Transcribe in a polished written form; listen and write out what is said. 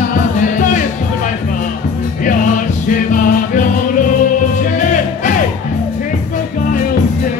To jest, proszę Państwa, jak się bawią ludzie, hej! Hej, kochają się.